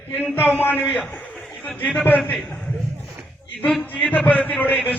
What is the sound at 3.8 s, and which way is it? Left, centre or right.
A man's voice, centre.